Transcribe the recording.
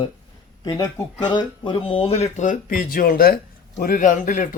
പിന്നെ കുക്കർ ഒരു 3 ലിറ്റർ പിജിയോന്റെ, ഒരു 2 ലിറ്റർ.